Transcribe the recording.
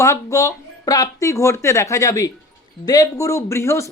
সৌভাগ্য প্রাপ্তি ঘটতে দেখা যাবে। দেবগুরু।